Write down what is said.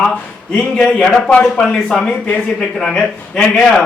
இங்க எடப்பாடி பழனிசாமி பேசிட்டு இருக்கிறாங்க. ஏங்க,